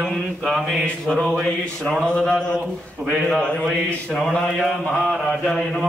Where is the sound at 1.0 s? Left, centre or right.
Centre.